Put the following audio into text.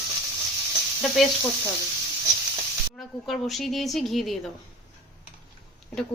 এটা পেস্ট করতে হবে। আমরা কুকার বসিয়ে দিয়েছি, ঘি দিয়ে দেবো। এটা।